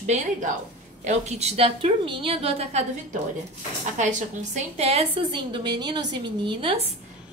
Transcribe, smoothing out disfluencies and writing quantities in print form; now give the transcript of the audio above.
Bem legal. É o kit da turminha do Atacado Vitória. A caixa com 100 peças, indo meninos e meninas.